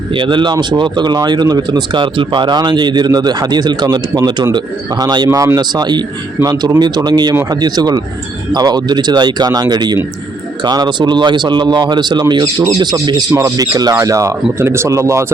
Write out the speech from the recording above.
ഏതെല്ലാം സൂറത്തുകളായിരുന്നു വിത്ർ നിസ്കാരത്തിൽ പാരായണം ചെയ്തിരുന്നത് ഹദീസിൽ വന്നിട്ടുണ്ട്. മഹാനായ ഇമാം നസായി, ഇമാം തുർമി തുടങ്ങിയ മുഹദ്ദിസുകൾ അവ ഉദ്ധരിച്ചതായി കാണാൻ കഴിയും. കാന റസൂലുള്ളാഹി സ്വല്ലല്ലാഹു അലൈഹി വസല്ലം യുത്റു ബിസബ്ബിഹിസ്മ റബ്ബിക്കൽ അഅലാ. മുത്തുനബി സ്വല്ലല്ലാഹു അലൈഹി.